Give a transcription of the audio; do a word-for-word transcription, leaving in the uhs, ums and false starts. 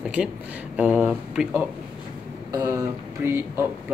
Okay, uh, pre-op uh, pre-op.